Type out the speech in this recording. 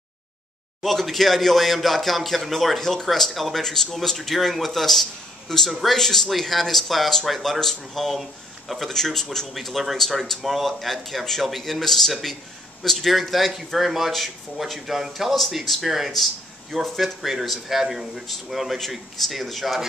Welcome to KIDOAM.com. Kevin Miller at Hillcrest Elementary School. Mr. Deering with us, who so graciously had his class write letters from home for the troops, which we'll be delivering starting tomorrow at Camp Shelby in Mississippi. Mr. Deering, thank you very much for what you've done. Tell us the experience your fifth graders have had here, and we want to make sure you stay in the shot here.